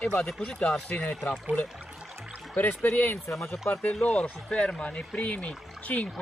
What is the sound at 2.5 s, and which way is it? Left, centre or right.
Speech, left.